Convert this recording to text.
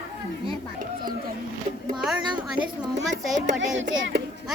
મારું નામ અનીસ મોહમ્મદ સઈદ પટેલ છે.